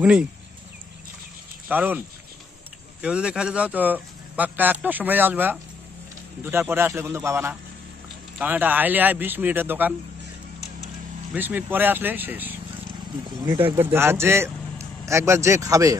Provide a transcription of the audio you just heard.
ঘুগনি। কারণ কেউ যদি খেতে যাও তো পাক্কা একটার সময় আসবা, দুটার পরে আসলে কিন্তু পাবা না, কারণ এটা হাইলি হাই 20 মিনিটের দোকান, 20 মিনিট পরে আসলে শেষ। ঘুগনিটা একবার দেখো। আর যে একবার যে খাবে।